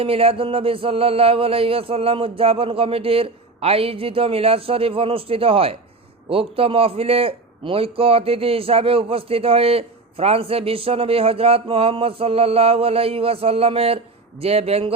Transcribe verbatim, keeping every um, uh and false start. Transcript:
মিলাদুন্নবী সাল্লাল্লাহু আলাইহি ওয়াসাল্লাম উদযাপন কমিটির আয়োজিত মিলাদ শরীফ অনুষ্ঠিত হয়। উক্ত মহফিলে মুখ্য অতিথি হিসাবে উপস্থিত হয়ে ফ্রান্সে বিশ্বনবী হজরত মোহাম্মদ সাল্লাল্লাহু আলাইহি ওয়াসাল্লামের যে ব্যঙ্গ।